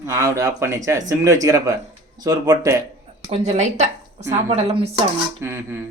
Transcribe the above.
அப்படி ஆஃப் பண்ணிச்சா? சிம்லேயே வச்சுக்கிறப்ப சோறு போட்டு. கொஞ்சம் லைட்டாக சாப்பாடெல்லாம் மிஸ் ஆகணும். ம்.